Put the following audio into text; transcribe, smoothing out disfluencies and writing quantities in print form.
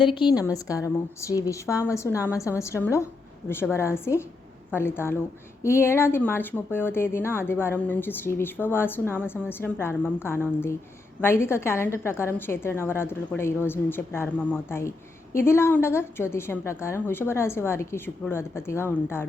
అందరికీ నమస్కారము. శ్రీ విశ్వావసు నామ సంవత్సరంలో వృషభ రాశి ఫలితాలు. ఈ ఏడాది మార్చి 30వ తేదీన ఆదివారం నుంచి శ్రీ విశ్వావసు నామ సంవత్సరం ప్రారంభం కానుంది. వైదిక క్యాలెండర్ ప్రకారం చైత్ర నవరాత్రులు కూడా ఈ రోజు నుంచే ప్రారంభమవుతాయి. ఇదిలా ఉండగా జ్యోతిష్యం ప్రకారం వృషభ రాశి వారికి శుక్రుడు అధిపతిగా ఉంటాడు.